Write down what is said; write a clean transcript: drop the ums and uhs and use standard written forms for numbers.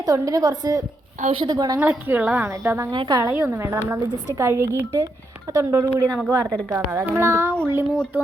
തൊണ്ടിന് കുറച്ച് ഔഷധ ഗുണങ്ങളൊക്കെ ഉള്ളതാണ് കേട്ടോ. അതങ്ങനെ കളയൊന്നും വേണ്ട, നമ്മളത് ജസ്റ്റ് കഴുകിയിട്ട് ആ തൊണ്ടോട് കൂടി നമുക്ക് വറുത്തെടുക്കാവുന്നതാണ്. നമ്മൾ ആ ഉള്ളി മൂത്ത്.